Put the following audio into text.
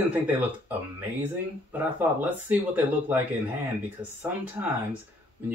Didn't think they looked amazing, but I thought, let's see what they look like in hand, because sometimes when you